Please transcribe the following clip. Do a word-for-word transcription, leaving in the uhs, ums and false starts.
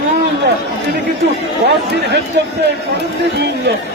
তিনি কিন্তু ওয়াসির হেড করতে করেননি ভুল।